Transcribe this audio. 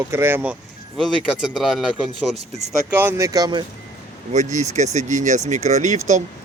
Окремо. Велика центральна консоль з підстаканниками, водійське сидіння з мікроліфтом.